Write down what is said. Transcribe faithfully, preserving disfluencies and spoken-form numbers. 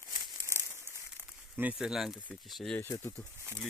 Місце гляньте, скільки ще є, ще тут в лісі.